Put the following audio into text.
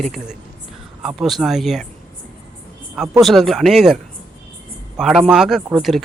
இருக்கிறது. அப்போஸ்தலர்கள் அநேகர் பாடமாக கொடுத்திருக்கிறார்.